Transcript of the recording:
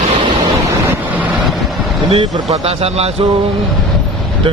Ini berbatasan langsung.